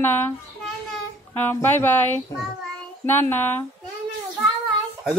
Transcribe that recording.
Bye bye. నాన్న.